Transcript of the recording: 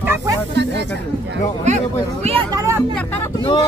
Pues. No, pues. Fui a darle a tu. No.